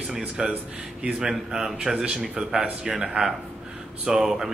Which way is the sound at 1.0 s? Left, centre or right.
Centre.